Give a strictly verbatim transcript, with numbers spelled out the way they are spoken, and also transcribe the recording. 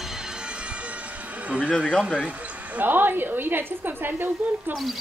لوبیا دیگه هم داری؟ آه، ایره چیز کنم سنده و بال کنم.